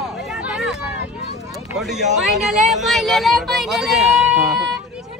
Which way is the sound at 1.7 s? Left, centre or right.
Centre.